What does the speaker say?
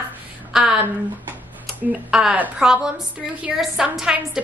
problems through here. Sometimes,